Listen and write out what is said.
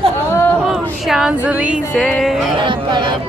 Oh, Champs-Élysées.